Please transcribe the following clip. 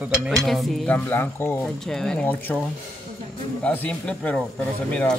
También no tan blanco, un 8. Está simple, pero se mira.